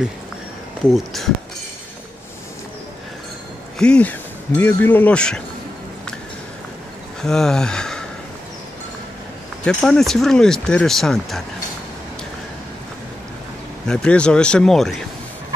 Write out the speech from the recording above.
Put. I nije bilo loše. Japanac je vrlo interesantan. Najprije zove se Mori.